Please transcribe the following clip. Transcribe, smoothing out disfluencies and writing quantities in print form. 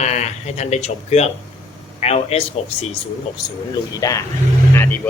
มาให้ท่านได้ชมเครื่อง LS 64060 Ruida RD.